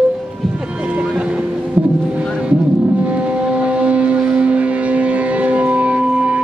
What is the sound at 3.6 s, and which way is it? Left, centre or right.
Music, right.